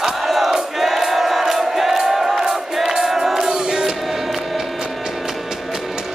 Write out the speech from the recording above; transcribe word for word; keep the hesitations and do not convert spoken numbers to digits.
I don't care, I don't care, I don't care, I don't care.